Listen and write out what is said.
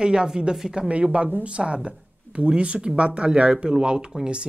E a vida fica meio bagunçada. Por isso que batalhar pelo autoconhecimento.